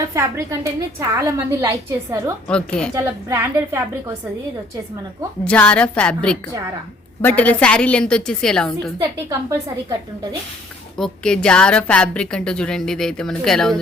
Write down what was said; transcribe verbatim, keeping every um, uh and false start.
Fabric అంటేనే చాలా మంది లైక్ చేశారు. ఓకే చాలా బ్రాండెడ్ ఫ్యాబ్రిక్ వస్తుంది ఇది వచ్చేసి మనకు. Zara fabric. Zara. But ఇలా శారీ లెంత్ వచ్చేసి ఎలా ఉంటుంది? Six thirty compulsory cut ఉంటది. ఓకే, జారా ఫ్యాబ్రిక్ అంటూ చూడండి, ఇదైతే మనకు ఎలా ఉంది.